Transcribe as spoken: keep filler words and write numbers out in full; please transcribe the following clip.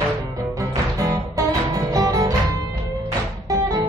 (no speech)